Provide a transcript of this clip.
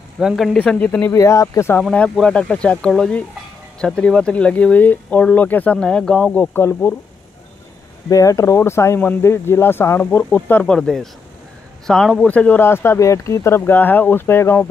रंग कंडीशन जितनी भी है आपके सामने है, पूरा ट्रैक्टर चेक कर लो जी। छतरी वतरी लगी हुई। और लोकेशन है गांव गोकलपुर, बेहट रोड, साई मंदिर, जिला सहारनपुर, उत्तर प्रदेश। सहारनपुर से जो रास्ता बेहट की तरफ गया है उस पर गांव।